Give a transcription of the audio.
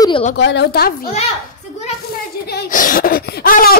Murilo, agora é o Davi. Ô, Léo, segura a câmera direita. Ah lá,